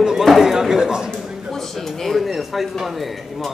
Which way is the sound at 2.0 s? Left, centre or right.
Centre.